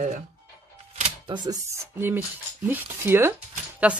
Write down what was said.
Das ist nämlich nicht viel. Das